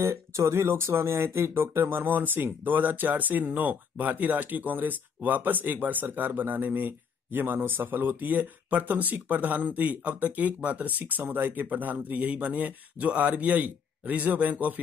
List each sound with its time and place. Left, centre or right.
0.0 s speech: right; by 14.8 s centre